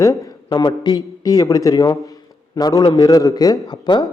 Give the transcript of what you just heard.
நம்ம டி எப்படி தெரியும்? நடுவில் மிரர் இருக்குது. அப்போ.